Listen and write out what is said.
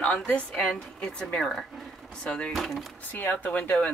On this end, it's a mirror. So there you can see out the window, and